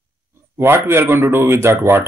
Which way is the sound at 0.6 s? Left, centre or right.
Right.